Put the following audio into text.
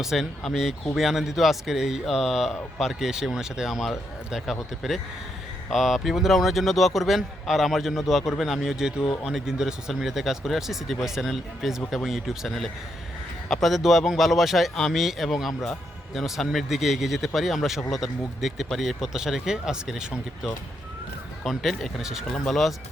হোসেন। আমি খুবই আনন্দিত আজকের এই পার্কে এসে ওনার সাথে আমার দেখা হতে পেরে। প্রিয় বন্ধুরা, ওনার জন্য দোয়া করবেন আর আমার জন্য দোয়া করবেন। আমিও যেহেতু অনেক দিন ধরে সোশ্যাল মিডিয়াতে কাজ করে আসছি, city voice channel, Facebook এবং ইউটিউব চ্যানেলে। আপনাদের দোয়া এবং ভালোবাসায় আমি এবং আমরা যেন সামনের দিকে এগিয়ে যেতে পারি, আমরা সফলতার মুখ দেখতে পারি, এই প্রত্যাশা রেখে আজকের এই সংক্ষিপ্ত কন্টেন্ট এখানে শেষ করলাম। ভালো।